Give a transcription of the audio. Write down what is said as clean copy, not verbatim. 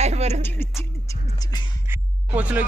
पोचलो.